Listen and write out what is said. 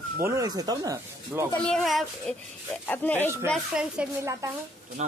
बोलो ऐसे तब ना ब्लॉग। चलिए मैं अपने एक बेस्ट फ्रेंड से मिलाता हूँ।